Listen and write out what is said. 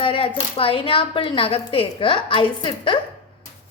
അച്ഛൻ പൈനാപ്പിളിനകത്തേക്ക് ഐസ് ഇട്ട്.